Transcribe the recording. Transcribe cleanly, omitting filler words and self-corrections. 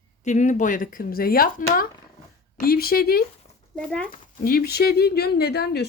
Dilini boyadı kırmızıya. Yapma. İyi bir şey değil. Neden? İyi bir şey değil diyorum. Neden diyorsun?